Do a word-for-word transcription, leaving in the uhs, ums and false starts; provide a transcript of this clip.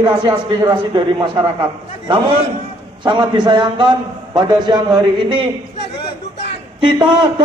Aspirasi-aspirasi dari masyarakat. Namun sangat disayangkan pada siang hari ini kita.